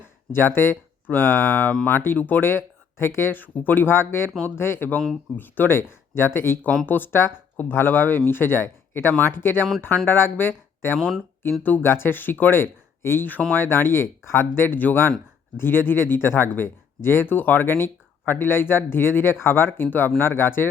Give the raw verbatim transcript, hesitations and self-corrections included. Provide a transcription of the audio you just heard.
যাতে মাটির উপরে থেকে উপরিভাগের মধ্যে এবং ভিতরে যাতে এই কম্পোস্টটা খুব ভালোভাবে মিশে যায়। এটা মাটিকে যেমন ঠান্ডা রাখবে, তেমন কিন্তু গাছের শিকড়ের এই সময় দাঁড়িয়ে খাদ্যের যোগান ধীরে ধীরে দিতে থাকবে। যেহেতু অর্গ্যানিক ফার্টিলাইজার ধীরে ধীরে খাবার কিন্তু আপনার গাছের।